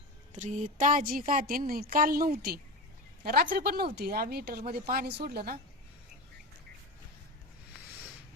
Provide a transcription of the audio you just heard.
तरी ताजी कातीन काल नव्हती, रात्री पण नव्हती. आम्ही मध्ये पाणी सोडलं ना.